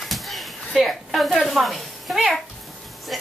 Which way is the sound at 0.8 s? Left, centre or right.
Centre.